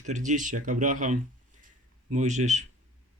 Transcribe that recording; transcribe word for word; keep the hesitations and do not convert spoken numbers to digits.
czterdzieści, jak Abraham, Mojżesz.